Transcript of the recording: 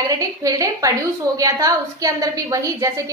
Magnetic field produce हो गया था। उसके अंदर भी वही, जैसे कि